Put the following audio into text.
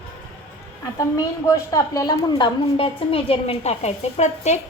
आता मेन गोष्ट आपल्याला मुंड्याचं मेजरमेंट टाकायचं आहे. प्रत्येक.